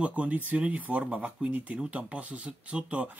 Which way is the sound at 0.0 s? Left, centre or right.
Right.